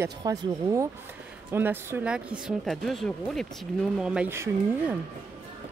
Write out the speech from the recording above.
À 3 €. On a ceux-là qui sont à 2 €, les petits gnomes en maille chemise.